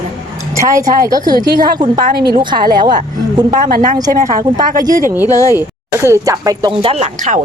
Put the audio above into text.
ใช่ใช่ก็คือที่ถ้าคุณป้าไม่มีลูกค้าแล้วอ่ะ คุณป้ามานั่งใช่ไหมคะ คุณป้าก็ยืดอย่างนี้เลย ก็คือจับไปตรงด้านหลังเข่า